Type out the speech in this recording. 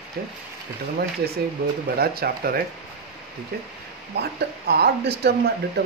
ठीक है, डिटरमिनेंट्स जैसे बहुत बड़ा चैप्टर है, ठीक है। What are determinants?